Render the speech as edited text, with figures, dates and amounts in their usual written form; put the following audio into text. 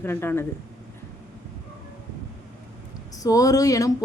டிஃப்ரெண்ட்டானது. சோறு எனும்.